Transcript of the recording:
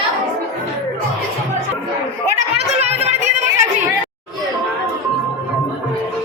ওটা পরে তুলবো, আমি তোমার দিয়ে দেবো সেলফি।